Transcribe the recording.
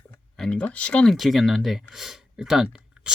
아닌가? 시간은 기억이 안 나는데 일단.